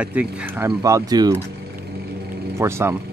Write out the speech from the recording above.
I think I'm about due for some.